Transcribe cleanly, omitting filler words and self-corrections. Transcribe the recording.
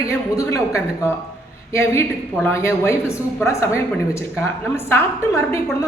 என் முதுகில் உட்காந்துக்கோ, என் வீட்டுக்கு போகலாம், என் ஒய்ஃபு சூப்பராக சமையல் பண்ணி வச்சுருக்கா, நம்ம சாப்பிட்டு மறுபடியும் கொண்டு.